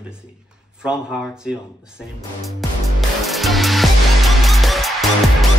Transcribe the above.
Embassy from Har Tzion, the same one.